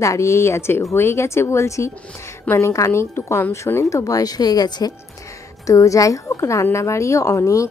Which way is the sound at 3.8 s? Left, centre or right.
Left.